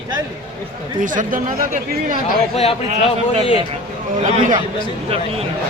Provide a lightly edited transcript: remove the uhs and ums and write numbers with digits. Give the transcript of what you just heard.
એ સરદારના હતા કે પીવીના હતા? ભાઈ, આપણી છ બોરી. બીજા.